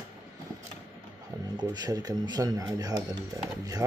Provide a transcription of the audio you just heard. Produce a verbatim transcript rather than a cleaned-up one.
خلينا نقول الشركة المصنعة لهذا الجهاز.